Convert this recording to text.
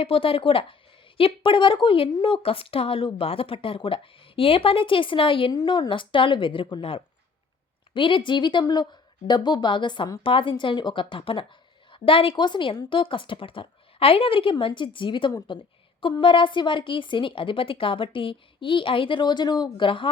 అయిపోతారు కూడా. ఇప్పటి వరకు ఎన్నో కష్టాలు బాధపడ్డారు కూడా. ఏ పని చేసినా ఎన్నో నష్టాలు ఎదుర్కొన్నారు. వీరి జీవితంలో డబ్బు బాగా సంపాదించాలని ఒక తపన, దానికోసం ఎంతో కష్టపడతారు. అయినా వీరికి మంచి జీవితం ఉంటుంది. కుంభరాశి వారికి శని అధిపతి కాబట్టి ఈ 5 రోజులు గ్రహ.